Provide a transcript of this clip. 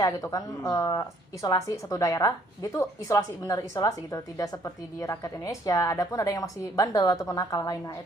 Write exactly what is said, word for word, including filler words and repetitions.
Gitu kan, hmm. uh, isolasi satu daerah, dia tuh isolasi, benar isolasi gitu, tidak seperti di rakyat Indonesia. Adapun ada yang masih bandel ataupun nakal lainnya.